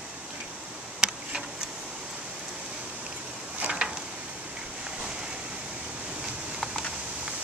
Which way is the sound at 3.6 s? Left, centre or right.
Right.